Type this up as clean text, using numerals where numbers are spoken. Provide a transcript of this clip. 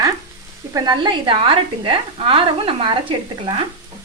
இப்போ நல்லா இதை ஆறட்டுங்க. ஆறவும் நம்ம அரைச்சி எடுத்துக்கலாம்.